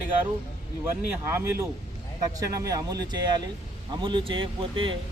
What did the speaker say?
గారు ఇవన్నీ హామీలు తక్షణమే అమలు చేయాలి. అమలు చేయకపోతే